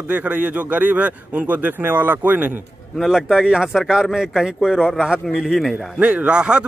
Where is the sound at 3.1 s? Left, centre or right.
Centre.